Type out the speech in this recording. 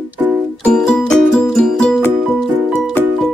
(no speech)